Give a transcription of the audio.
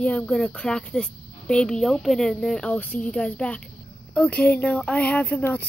Yeah, I'm gonna crack this baby open and then I'll see you guys back. Okay, now I have him out.